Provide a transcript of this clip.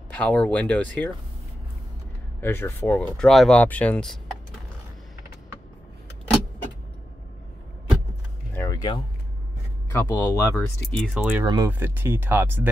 Power windows here. There's your four-wheel drive options. There we go. Couple of levers to easily remove the T-tops.